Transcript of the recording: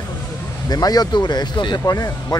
De mayo a octubre, esto se pone. Bueno,